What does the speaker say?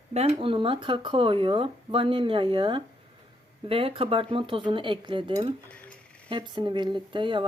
Ben unuma kakaoyu, vanilyayı ve kabartma tozunu ekledim. Hepsini birlikte yavaş.